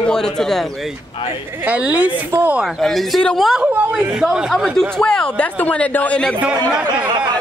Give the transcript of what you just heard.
Water today. At least 4. At least. See, the one who always goes, I'm going to do 12. That's the one that don't end up doing nothing.